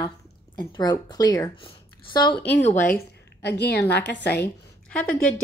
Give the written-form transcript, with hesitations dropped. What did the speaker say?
And throat clear. So anyways, again, like I say, have a good